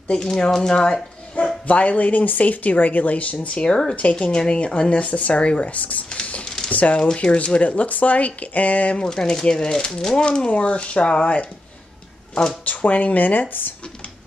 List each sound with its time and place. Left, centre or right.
0.3 s speech: centre
1.4 s bow-wow: left
1.7 s speech: left
3.9 s speech: left
5.7 s speech: left
6.4 s a sound: centre
6.7 s speech: left
8.9 s speech: centre
10.2 s speech: left
12.6 s speech: left